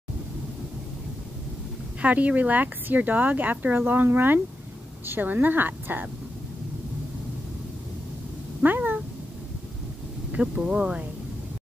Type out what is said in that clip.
How do you relax your dog after a long run? Chill in the hot tub. Milo. Good boy.